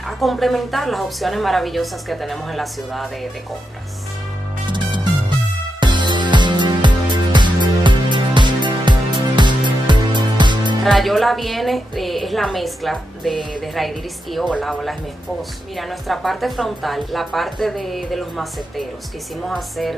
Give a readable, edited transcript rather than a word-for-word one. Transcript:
A complementar las opciones maravillosas que tenemos en la ciudad de compras. Rayola viene, es la mezcla de Raidiris y Ola. Ola es mi esposo. Mira, nuestra parte frontal, la parte de los maceteros, quisimos hacer